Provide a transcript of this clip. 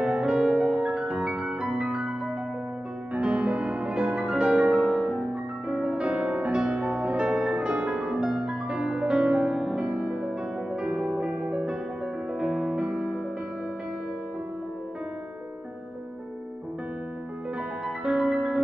(no speech)